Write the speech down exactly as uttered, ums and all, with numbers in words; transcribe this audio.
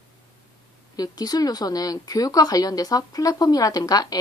그리고 기술 요소는 교육과 관련돼서 플랫폼이라든가.